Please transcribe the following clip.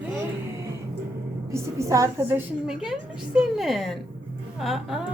Pisi pisi arkadaşın mı gelmiş senin? Aa.